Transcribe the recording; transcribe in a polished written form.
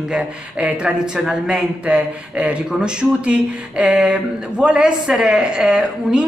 Tradizionalmente riconosciuti, vuole essere un